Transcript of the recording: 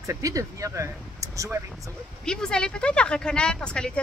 Accepté de venir jouer avec nous autres. Puis vous allez peut-être la reconnaître parce qu'elle était